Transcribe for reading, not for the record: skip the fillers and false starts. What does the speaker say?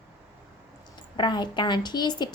รายการที่